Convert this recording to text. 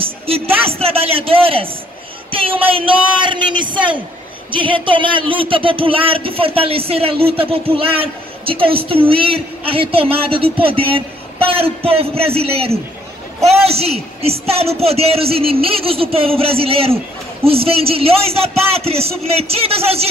E das trabalhadoras tem uma enorme missão de retomar a luta popular, de fortalecer a luta popular, de construir a retomada do poder para o povo brasileiro. Hoje está no poder os inimigos do povo brasileiro, os vendilhões da pátria submetidos aos